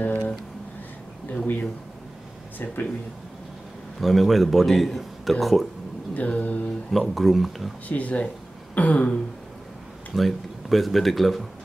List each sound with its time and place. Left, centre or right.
0.0 s a sound: left
2.6 s mantra: left
4.0 s a man's voice: centre
6.1 s mantra: left
6.9 s a man's voice: centre
7.9 s a sound: left
10.1 s a man's voice: centre